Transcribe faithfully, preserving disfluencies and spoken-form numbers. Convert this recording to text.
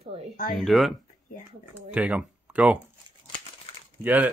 I hope. You gonna do it? Yeah. Take 'em. Go. Get it.